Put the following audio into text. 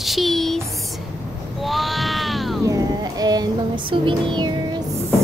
Cheese. Wow! Yeah, and mga souvenirs.